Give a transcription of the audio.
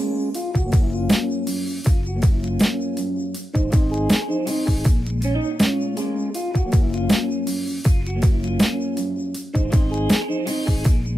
(no speech)